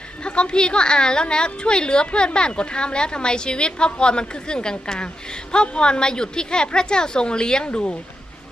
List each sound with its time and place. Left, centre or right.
0.3 s a woman's voice: left